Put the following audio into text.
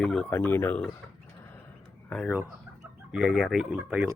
Yun yung kaninang ano, yayariin pa yung.